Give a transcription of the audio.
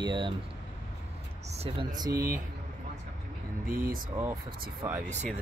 70, and these are 55. You see the